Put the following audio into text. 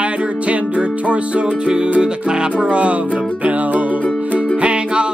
Her tender torso to the clapper of the bell. Hang